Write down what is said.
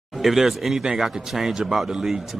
If there's anything I could change about the league to